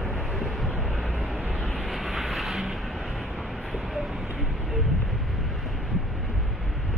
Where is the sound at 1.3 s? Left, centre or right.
Centre.